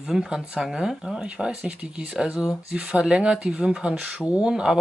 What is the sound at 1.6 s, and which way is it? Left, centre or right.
Speech, right.